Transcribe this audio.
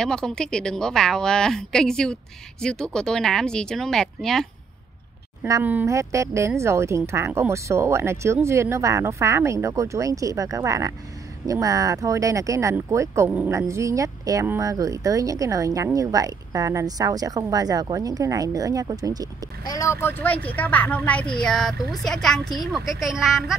Nếu mà không thích thì đừng có vào kênh YouTube của tôi làm gì cho nó mệt nhá. Năm hết Tết đến rồi, thỉnh thoảng có một số gọi là chướng duyên nó vào nó phá mình đó cô chú anh chị và các bạn ạ. Nhưng mà thôi, đây là cái lần cuối cùng, lần duy nhất em gửi tới những cái lời nhắn như vậy. Và lần sau sẽ không bao giờ có những cái này nữa nha cô chú anh chị. Hello cô chú anh chị các bạn, hôm nay thì Tú sẽ trang trí một cái cây lan rất